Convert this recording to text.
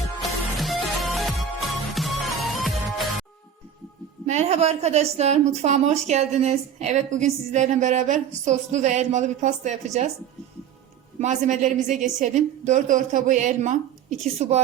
Merhaba arkadaşlar, mutfağıma hoş geldiniz. Evet, bugün sizlerle beraber soslu ve elmalı bir pasta yapacağız. Malzemelerimize geçelim. 4 orta boy elma, 2 su